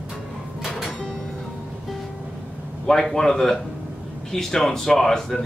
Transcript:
Like one of the Keystone saws, then